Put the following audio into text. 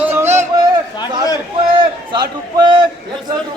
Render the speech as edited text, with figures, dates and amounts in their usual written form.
रुपये, 60 रुपये, 60 रुपये, 61.